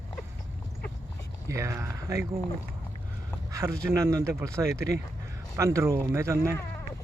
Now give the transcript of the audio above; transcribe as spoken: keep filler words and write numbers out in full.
이야, 아이고, 하루 지났는데 벌써 애들이 반드름해졌네.